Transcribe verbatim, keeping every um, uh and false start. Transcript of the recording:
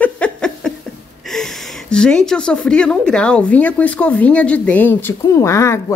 Gente, eu sofria num grau, vinha com escovinha de dente, com água.